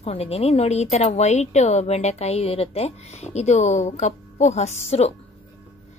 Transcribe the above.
ಕೊಂಡಿದ್ದೀನಿ ನೋಡಿ. ಈ ಥರ ವೈಟ್ ಬೆಂಡೆಕಾಯಿ ಇರುತ್ತೆ, ಇದು ಕಪ್ಪು ಹಸಿರು.